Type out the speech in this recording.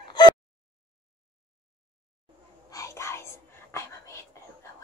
Hey guys, I'm Amit.